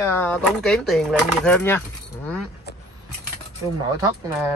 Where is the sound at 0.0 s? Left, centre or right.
Centre.